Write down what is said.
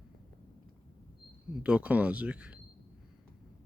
Dokun azıcık.